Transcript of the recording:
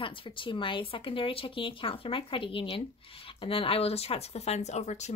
Transfer to my secondary checking account through my credit union, and then I will just transfer the funds over to